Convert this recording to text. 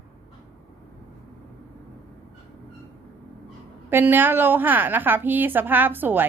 เป็นเนื้อโลหะนะคะ พี่สภาพสวย